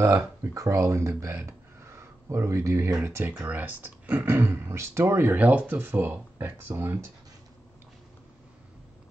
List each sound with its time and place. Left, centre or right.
0.1 s speech: right
3.0 s speech: right
3.4 s speech: right
4.3 s speech: right